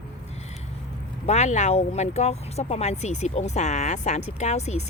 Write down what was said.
บ้านเรามันก็สักประมาณ 40 องศา 39 40